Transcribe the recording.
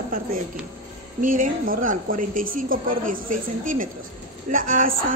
Parte de aquí. Miren, morral, 45 por 16 centímetros. La asa.